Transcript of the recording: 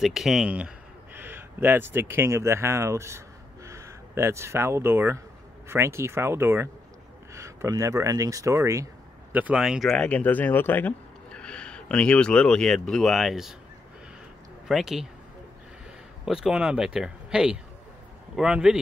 The king. That's the king of the house. That's Faldor, Frankie Faldor from Never Ending Story. The Flying Dragon. Doesn't he look like him? When he was little, he had blue eyes. Frankie, what's going on back there? Hey, we're on video.